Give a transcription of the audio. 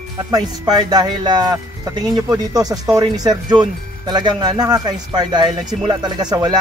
At ma-inspire dahil sa tingin niyo po dito sa story ni Sir Jun, talagang nakaka-inspire dahil nagsimula talaga sa wala.